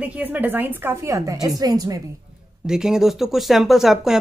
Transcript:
देखिए इसमें डिजाइन काफी आते हैं इस रेंज में भी। देखेंगे दोस्तों कुछ सैंपल्स आपको यहाँ।